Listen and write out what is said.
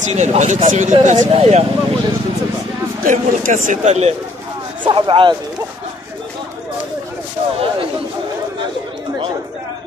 هذا 39. قيموا الكاسيطه اللي صاحب عادي.